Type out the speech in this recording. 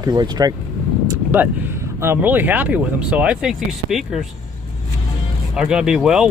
Copyright strike. But I'm really happy with them. So I think these speakers are going to be well